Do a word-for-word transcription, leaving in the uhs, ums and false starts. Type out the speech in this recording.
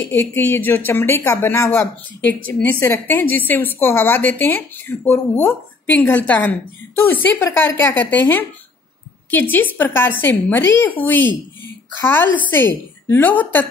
एक ये जो चमड़े का बना हुआ एक चिमनी से रखते हैं जिससे उसको हवा देते हैं और वो पिघलता है। तो इसी प्रकार क्या कहते हैं कि जिस प्रकार से मरी हुई खाल से लोह तत्व।